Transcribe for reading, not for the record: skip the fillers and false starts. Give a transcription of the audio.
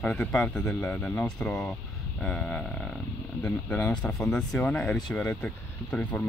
Farete parte della nostra fondazione e riceverete tutte le informazioni.